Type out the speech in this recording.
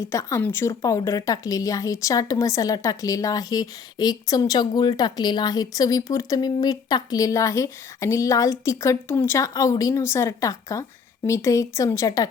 इथं आमचूर पावडर टाकलेली आहे, चाट मसाला टाकलेला आहे, 1 चमचा गूळ टाकलेला आहे, चवीपुरतं मी मीठ टाकलेलं आहे आणि लाल तिखट तुमच्या आवडीनुसार टाका. मी इथं 1 चमचा टाक.